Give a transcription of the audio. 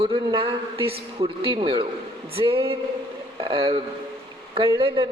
गुरूंना ती स्फूर्ती मिळो. जे कळलेलं.